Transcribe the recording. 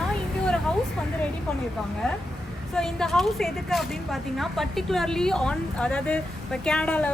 இங்கே ஒரு ஹவுஸ் வந்து ரெடி பண்ணியிருக்காங்க. ஸோ இந்த ஹவுஸ் எதுக்கு அப்படின்னு பார்த்தீங்கன்னா, பர்டிகுலர்லி ஆன், அதாவது இப்போ கனடாவில்.